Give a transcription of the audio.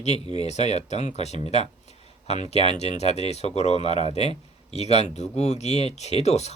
위해서였던 것입니다. 함께 앉은 자들이 속으로 말하되 이가 누구기에 죄도